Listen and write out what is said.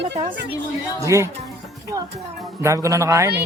Sige. Ang dami ko na nakain eh.